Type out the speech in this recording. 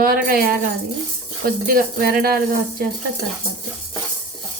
దోరగా ఏగాలి, కొద్దిగా వెరడాలుగా వచ్చేస్తే సరిపోద్ది.